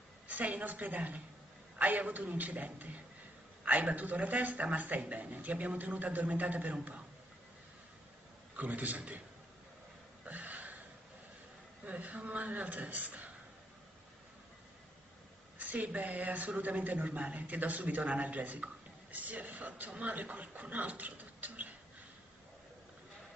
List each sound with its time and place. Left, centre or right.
0.3 s a man's voice: right
8.5 s a man's voice: right
10.2 s a sound: right
11.8 s a man's voice: right
15.7 s a man's voice: right